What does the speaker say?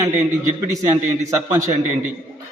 అంటే ఏంటి, జెడ్పీటీసీ అంటే ఏంటి, సర్పంచ్ అంటే ఏంటి?